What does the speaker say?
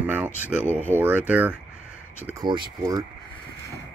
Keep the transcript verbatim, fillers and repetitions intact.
Out, see that little hole right there to the core support.